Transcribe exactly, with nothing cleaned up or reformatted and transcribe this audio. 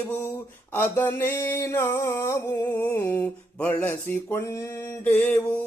ಅದನ್ನೇ ನಾವು ಬಳಸಿಕೊಂಡೆವು.